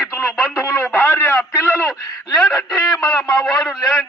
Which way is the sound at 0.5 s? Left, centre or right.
Left.